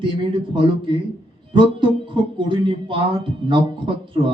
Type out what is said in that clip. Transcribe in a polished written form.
তিমির ফলকে প্রত্যক্ষ করিনি পাঠ নক্ষত্র।